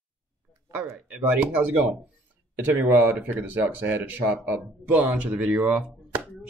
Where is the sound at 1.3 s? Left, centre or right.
Right.